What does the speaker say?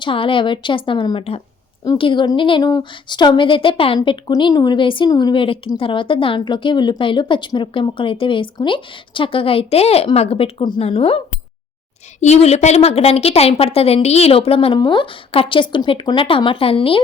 చాలా అవాయిడ్ చేస్తామన్నమాట. ఇంక ఇదిగోండి, నేను స్టవ్ మీద అయితే ప్యాన్ పెట్టుకుని నూనె వేసి, నూనె వేడెక్కిన తర్వాత దాంట్లోకి ఉల్లిపాయలు, పచ్చిమిరపకాయ ముక్కలు అయితే వేసుకుని చక్కగా అయితే మగ్గబెట్టుకుంటున్నాను. ఈ ఉల్లిపాయలు మగ్గడానికి టైం పడుతుందండి. ఈ లోపల మనము కట్ చేసుకుని పెట్టుకున్న టమాటాలని.